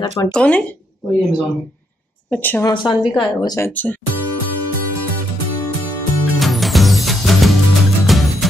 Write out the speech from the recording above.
कौन है? वही अमेज़न। अच्छा हाँ, सानवी का आया हुआ शायद से।